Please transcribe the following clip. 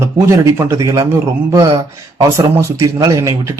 அந்த பூஜை ரெடி பண்றதுக்கு எல்லாமே ரொம்ப அவசரமா சுத்தி இருந்தனால என்னை விட்டுட்டு.